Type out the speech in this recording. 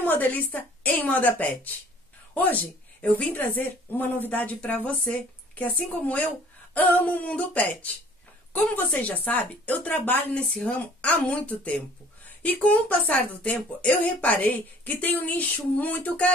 Modelista em moda pet. Hoje eu vim trazer uma novidade para você, que assim como eu, ama o mundo pet. Como vocês já sabem, eu trabalho nesse ramo há muito tempo. E com o passar do tempo, eu reparei que tem um nicho muito carente.